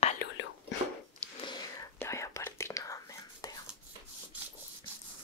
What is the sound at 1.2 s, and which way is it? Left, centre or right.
Whispering, centre.